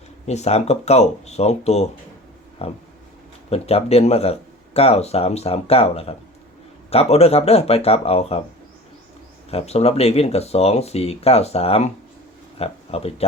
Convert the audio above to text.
มี3กับ9 2ตัว ครับ เพิ่นจับเด่นมากับ9339แล้วครับ กลับเอาเด้อครับเด้อไปกลับเอาครับ ครับสำหรับเลขวิ่งกับ2493ครับเอาไปจับ